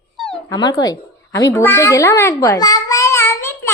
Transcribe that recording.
আমার কই? আমি বলতে গেলাম একবার। বাবা, আমি।